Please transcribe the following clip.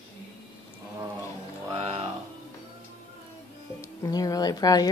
Oh, wow. You're really proud of your.